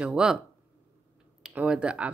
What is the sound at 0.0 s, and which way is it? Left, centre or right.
Speech, centre.